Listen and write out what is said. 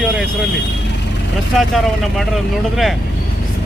ಅವರ ಹೆಸರಲ್ಲಿ ಭ್ರಷ್ಟಾಚಾರವನ್ನು ಮಾಡಿರೋದು ನೋಡಿದ್ರೆ.